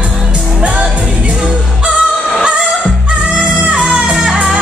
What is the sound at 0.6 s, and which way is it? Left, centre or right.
Music, right.